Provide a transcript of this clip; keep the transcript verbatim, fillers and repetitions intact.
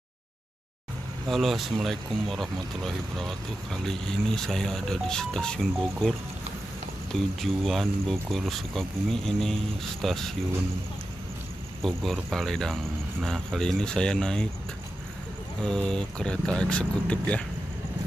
Halo, assalamualaikum warahmatullahi wabarakatuh. Kali ini saya ada di stasiun Bogor, tujuan Bogor Sukabumi. Ini stasiun Bogor Paledang. Nah, kali ini saya naik eh, kereta eksekutif ya.